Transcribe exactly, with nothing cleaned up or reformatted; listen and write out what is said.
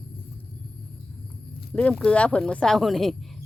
ลืมเกลือเพิ่นมื้อเช้านี่